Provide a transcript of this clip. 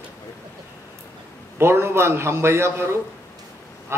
Borokno bo ang hambai yapharo.